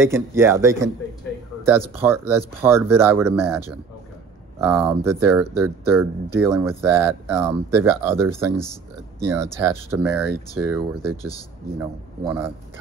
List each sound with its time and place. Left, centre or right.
0.0 s speech: centre
2.0 s speech: centre
11.8 s speech: centre